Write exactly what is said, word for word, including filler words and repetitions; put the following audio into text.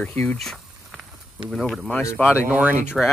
They're huge. Moving over to my spot, ignore any trash.